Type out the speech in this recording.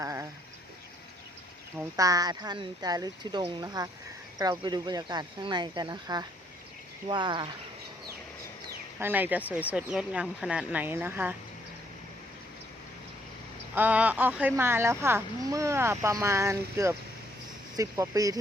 หลวงตาท่านจาริกธุดงค์นะคะ เราไปดูบรรยากาศข้างในกันนะคะ ว่า ข้างในจะสวยสดงดงามขนาดไหนนะคะ ออเคยมาแล้วค่ะ เมื่อประมาณเกือบ10กว่าปีที่